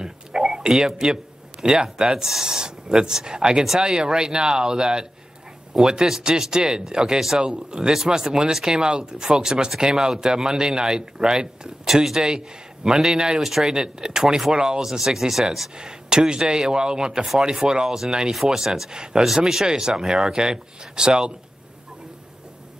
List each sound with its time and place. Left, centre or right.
0.0 s a man's voice: centre
11.9 s speech: centre
12.2 s speech: centre
13.4 s speech: centre
14.9 s speech: centre
15.8 s speech: centre